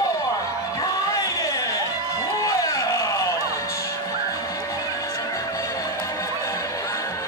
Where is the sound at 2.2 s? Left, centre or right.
Left.